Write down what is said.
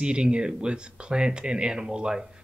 Seeding it with plant and animal life.